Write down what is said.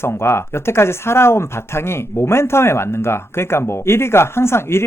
성과 여태까지 살아온 바탕이 모멘텀에 맞는가. 그러니까 뭐 1위가 항상 1위.